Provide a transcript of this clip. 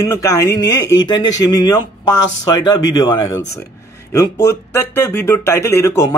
বিভিন্ন কাহিনী নিয়ে এইটা নিয়ে সে মিনিমাম 5-6টা ভিডিও বানায় ফেলছে এবং প্রত্যেকটা ভিডিওর টাইটেল এরকম।